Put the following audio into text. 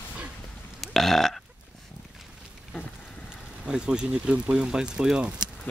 Państwo się nie krępują, państwo jo.